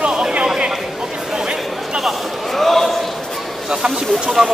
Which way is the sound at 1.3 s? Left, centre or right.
Centre.